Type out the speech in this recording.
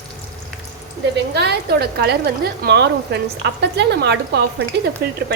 இந்த வெங்காயத்தோட கலர் வந்து மாறும் ஃப்ரெண்ட்ஸ். அப்பத்தில் நம்ம அடுப்பு ஆஃப் பண்ணிட்டு இதை ஃபில்ட்ரு.